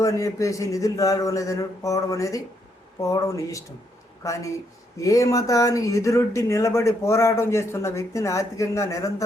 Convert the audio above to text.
అని చెప్పేసి నిధులు రావడం లేదని పోవడం అనేది పోవడం నీ ఇష్టం. కానీ ఏ మతానికి ఎదురొడ్డి నిలబడి పోరాటం చేస్తున్న వ్యక్తిని ఆర్థికంగా నిరంతరం.